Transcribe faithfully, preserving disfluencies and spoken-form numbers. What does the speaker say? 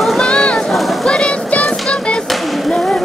But it's just a misdemeanor.